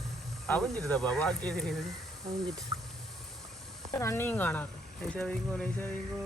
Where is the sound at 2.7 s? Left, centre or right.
Centre.